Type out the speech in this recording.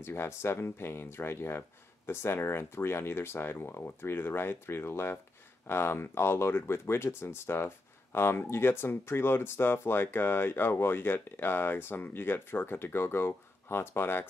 You have 7 panes, right? You have the center and 3 on either side, 3 to the right, 3 to the left, all loaded with widgets and stuff. You get some preloaded stuff like, you get shortcut to GoGo, hotspot access.